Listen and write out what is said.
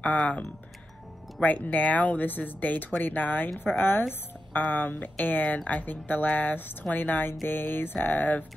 Right now, this is day 29 for us. And I think the last 29 days have